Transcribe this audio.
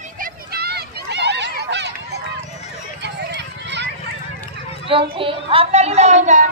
চলছে। হাততালি দাও।